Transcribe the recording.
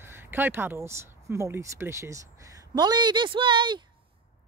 Kai paddles, Molly splishes. Molly, this way!